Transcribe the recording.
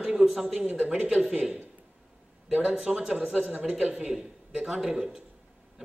Contribute something in the medical field. They have done so much of research in the medical field. They contribute.